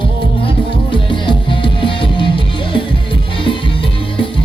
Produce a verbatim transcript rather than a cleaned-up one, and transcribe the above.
ฮัลโหลเลยเนี่ย